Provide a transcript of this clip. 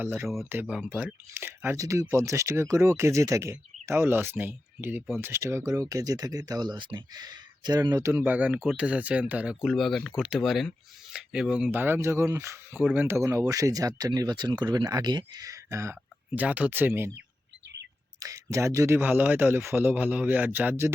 আল্লাহর রহমতে বাম্পার। আর যদি 50 টাকা করেও কেজি থাকে তাও লস নেই, যদি 50 টাকা করেও কেজি থাকে তাও লস নেই। যারা নতুন বাগান করতে চাচ্ছেন তারা কুল বাগান করতে পারেন। এবং বাগান যখন করবেন তখন অবশ্যই জাতটা নির্বাচন করবেন আগে। জাত হচ্ছে মেন। জাত যদি ভালো হয় তাহলে ফলও ভালো হবে, আর জাত যদি